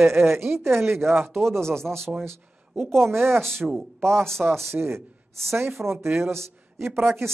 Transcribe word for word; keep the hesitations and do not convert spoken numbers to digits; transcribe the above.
é, interligar todas as nações, o comércio passa a ser sem fronteiras e para que